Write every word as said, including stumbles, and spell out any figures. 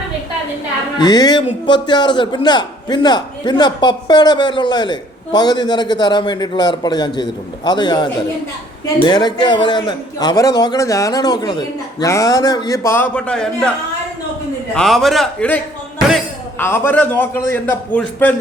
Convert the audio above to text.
വിട്ടാ നിന്റെ ആങ്ങള. ഈ മുപ്പത്തിയാറ് സെന്റ് പിന്നെ പിന്നെ പിന്നെ പപ്പയുടെ പേരിലുള്ളതിൽ പകുതി നിനക്ക് തരാൻ വേണ്ടിയിട്ടുള്ള ഏർപ്പാട് ഞാൻ ചെയ്തിട്ടുണ്ട്. അത് ഞാൻ തരാം നിനക്ക്. അവരെ ഒന്ന് അവരെ നോക്കണം, ഞാനാണ് നോക്കണത്. ഞാൻ ഈ പാവപ്പെട്ട എന്റെ ആരും നോക്കുന്നില്ല. അവരെ ഇടി ഇടി അവരെ നോക്കണത് എന്റെ പുഷ്പൻ.